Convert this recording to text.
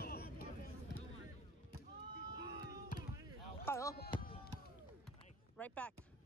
Oh. Right back.